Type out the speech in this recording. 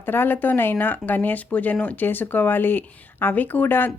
పత్రాలతోనైనా గణేష్ పూజను చేసుకోవాలి. అవి కూడా.